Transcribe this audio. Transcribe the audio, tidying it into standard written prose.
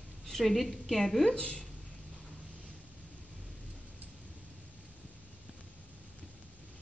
Shredded cabbage.